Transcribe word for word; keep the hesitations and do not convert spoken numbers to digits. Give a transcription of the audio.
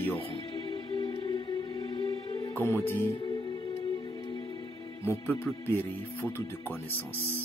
Comme on dit, mon peuple périt faute de connaissance.